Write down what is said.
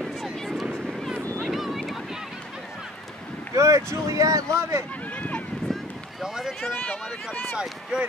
Good, Juliet, love it. Don't let her turn, don't let her cut inside. Good.